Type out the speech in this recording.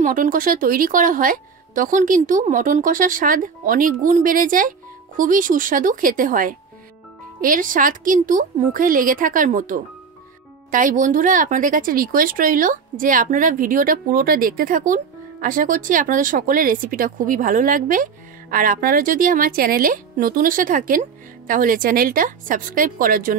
Mutton কষা তৈরি করা হয় তখন কিন্তু মটন কষার স্বাদ অনেক গুণ বেড়ে যায়, খুবই সুস্বাদু খেতে হয়। এর স্বাদ কিন্তু মুখে লেগে থাকার মতো। তাই বন্ধুরা, আপনাদের কাছে রিকোয়েস্ট রইল যে আপনারা ভিডিওটা পুরোটা দেখতে থাকুন। আশা করছি আপনাদের সকলের রেসিপিটা খুবই ভালো লাগবে। আর আপনারা যদি আমার চ্যানেলে নতুন এসে থাকেন তাহলে চ্যানেলটা সাবস্ক্রাইব করার জন্য।